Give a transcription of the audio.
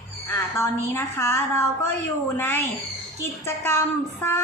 ตอนนี้นะคะเราก็อยู่ในกิจกรรมสร้าง